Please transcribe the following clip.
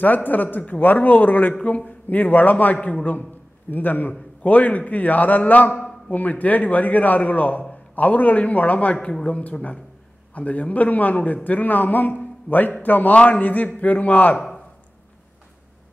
சேத்திரத்துக்கு வருபவர்களுக்கும் நீர் வளமாக்கிவிடும். இந்த கோயிலுக்கு யாரெல்லாம் உம்மை தேடி வருகிறார்களோ அவர்களையும் வளமாக்கிவிடும் சொன்னார். அந்த எம்பெருமானுடைய திருநாமம் வைத்தமாநிதி பெருமாள்.